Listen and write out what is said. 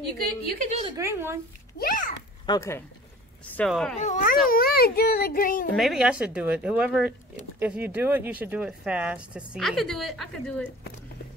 You could do the green one. Yeah. Okay. So. Right. No, I don't want to do the green one. Maybe I should do it. Whoever, if you do it, you should do it fast to see. I could do it. I could do it.